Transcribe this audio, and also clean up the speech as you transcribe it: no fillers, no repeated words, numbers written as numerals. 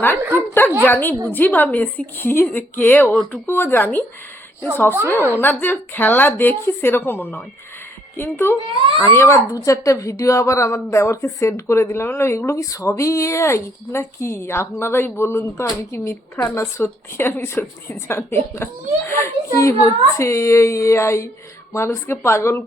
টুকটাক জানি, বুঝি, বা মেসি কি কে ওটুকুও জানি, কিন্তু সবসময় ওনার যে খেলা দেখি সেরকমও নয়। কিন্তু আমি আবার দু চারটা ভিডিও আবার আমার দেওরকে সেন্ড করে দিলাম, বললাম, এগুলো কি সবই এআই না কি? আপনারাই বলুন তো, আমি কি মিথ্যা না সত্যি? আমি সত্যি জানি না কি হচ্ছে এই এআই মানুষকে পাগল।